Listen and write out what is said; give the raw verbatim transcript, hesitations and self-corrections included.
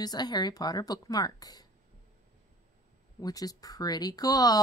Use a Harry Potter bookmark, which is pretty cool.